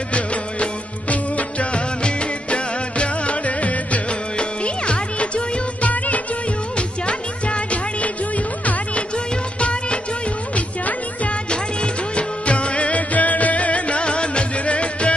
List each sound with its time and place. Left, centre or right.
0.1 s music: left
9.6 s music of bollywood: left
10.5 s music: left
11.5 s music of bollywood: left